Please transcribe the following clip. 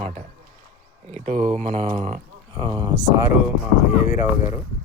ఇటు మన సారు మా ఏవి రావు గారు.